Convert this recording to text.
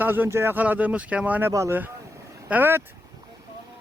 Az önce yakaladığımız kemane balığı. Evet.